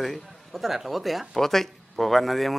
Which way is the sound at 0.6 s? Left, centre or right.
Centre.